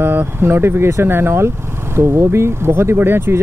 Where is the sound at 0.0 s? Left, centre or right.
Right.